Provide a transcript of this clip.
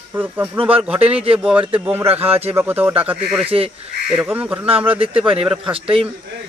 কোনোবার ঘটেনি যে বাড়িতে বোম রাখা আছে বা কোথাও ডাকাতি করেছে, এরকম ঘটনা আমরা দেখতে পাইনি। এবার ফার্স্ট টাইম।